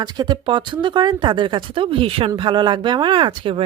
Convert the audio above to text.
মাছ খেতে পছন্দ করেন তাদের কাছে তো ভীষণ ভালো লাগবে আমার আজকের।